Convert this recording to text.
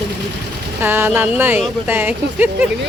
ആ, നന്നായി, thanks.